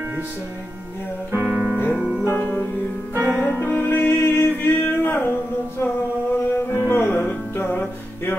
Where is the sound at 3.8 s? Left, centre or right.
Left.